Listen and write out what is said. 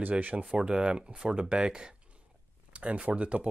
For the back and for the top.